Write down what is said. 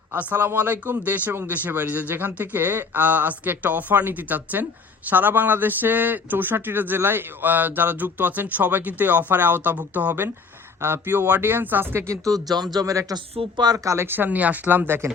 আসসালামু আলাইকুম। দেশ এবং দেশের বাইরে যেখান থেকে আজকে একটা অফার নিতে চাচ্ছেন, সারা বাংলাদেশে 64টা জেলায় যারা যুক্ত আছেন সবাই কিন্তু এই অফারে আওতাভুক্ত হবেন। প্রিয় অডিয়েন্স, আজকে কিন্তু জমজমের একটা সুপার কালেকশন নিয়ে আসলাম। দেখেন।